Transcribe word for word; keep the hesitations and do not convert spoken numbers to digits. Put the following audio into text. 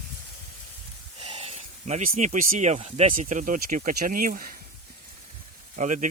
Навесні посіяв десять рядочків качанів, але